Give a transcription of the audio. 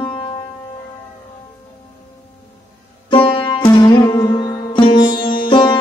(no speech)